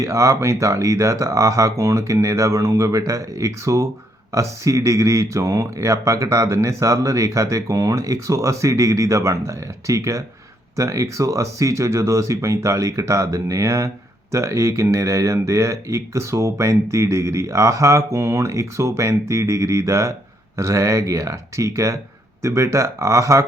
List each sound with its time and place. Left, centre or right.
0.0 s speech: right